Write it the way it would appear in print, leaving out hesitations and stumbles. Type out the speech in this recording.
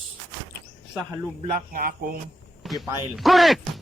Sa hollow block nga akong gipile. Correct!